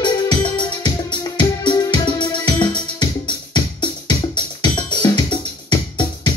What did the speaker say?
(no speech)